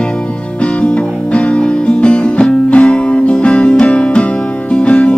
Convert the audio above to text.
(no speech)